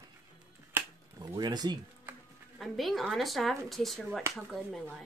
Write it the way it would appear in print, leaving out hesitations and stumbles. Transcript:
But we're gonna see. I'm being honest, I haven't tasted white chocolate in my life.